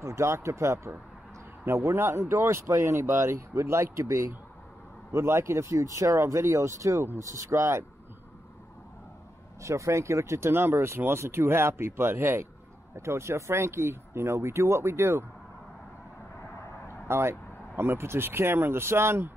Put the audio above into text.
Of Dr. Pepper. Now, we're not endorsed by anybody. We'd like to be. We'd like it if you'd share our videos too and subscribe. Chef Frankie looked at the numbers and wasn't too happy, but hey, I told Chef Frankie, you know, we do what we do. All right, I'm going to put this camera in the sun.